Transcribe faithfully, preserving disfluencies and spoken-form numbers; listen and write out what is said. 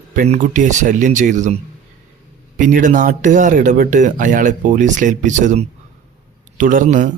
പെൺകുട്ടിയെ ശല്യം ചെയ്തതും പിന്നീട് നാട്ടുകാർ ഇടപെട്ട് അയാളെ പോലീസിലേൽപ്പിച്ചതും തുടർന്ന്.